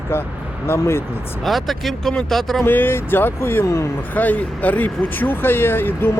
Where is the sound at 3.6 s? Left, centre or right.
Left.